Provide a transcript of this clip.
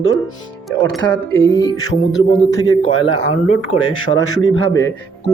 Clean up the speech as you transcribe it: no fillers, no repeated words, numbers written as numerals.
অর্থাৎ এই সমুদ্র বন্দর থেকে কয়লা আনলোড করে সরাসরিভাবে।